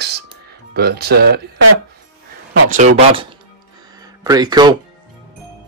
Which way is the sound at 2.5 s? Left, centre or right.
Right.